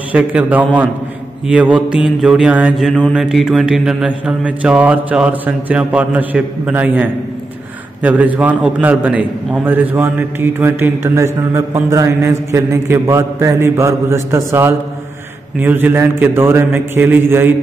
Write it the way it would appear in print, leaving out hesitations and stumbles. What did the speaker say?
शिखर धवन, ये वो तीन जोड़ियां हैं जिन्होंने T20 international में 4-4 सेंचुरियां पार्टनरशिप बनाई हैं। जब रिजवान ओपनर बने। मोहम्मद रिजवान ने T20 international में 15 इनिंग्स खेलने के बाद पहली बार गुज़श्ता साल न्यूजीलैंड के दौरे में खेली गई।